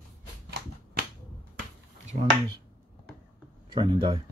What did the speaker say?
This one is Training Day.